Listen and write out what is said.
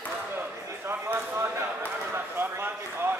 Shot clock's on now. Remember that shot clock is on.